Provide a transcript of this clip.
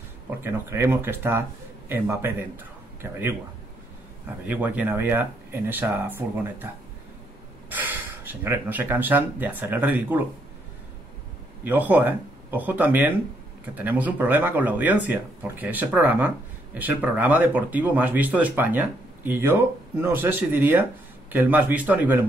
Porque nos creemos que está Mbappé dentro. Que averigua. Averigua quién había en esa furgoneta. Señores, no se cansan de hacer el ridículo. Y ojo, ¿eh? Ojo también que tenemos un problema con la audiencia, porque ese programa es el programa deportivo más visto de España y yo no sé si diría que el más visto a nivel mundial.